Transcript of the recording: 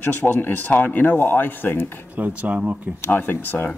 Just wasn't his time. You know what I think? Third time lucky. I think so.